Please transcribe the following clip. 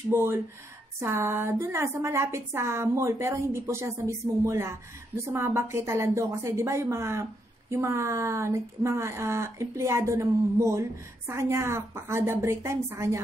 Fishball sa doon na sa malapit sa mall, pero hindi po siya sa mismong mall ha. Doon sa mga bangketa lang doon kasi 'di ba yung mga empleyado ng mall, sa kanya kada break time sa kanya.